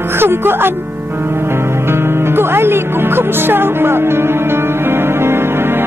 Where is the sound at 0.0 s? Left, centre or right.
Right.